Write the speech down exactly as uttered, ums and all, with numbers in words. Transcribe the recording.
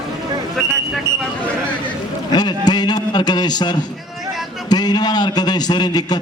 Evet, pehlivan arkadaşlar. Pehlivan arkadaşların dikkat.